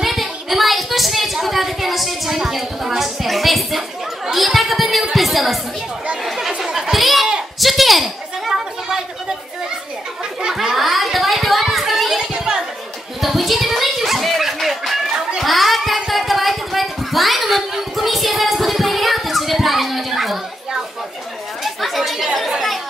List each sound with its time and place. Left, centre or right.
0.0 s a sound: centre
4.3 s speech: centre
6.2 s chatter: centre
7.6 s speech: centre
8.5 s a sound: centre
10.5 s children playing: centre
12.2 s a sound: centre
13.2 s chicken: centre
21.6 s chatter: centre